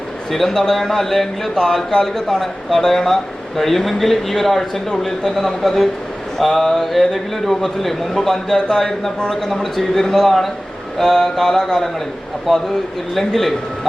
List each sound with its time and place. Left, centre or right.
0.3 s a man's voice: centre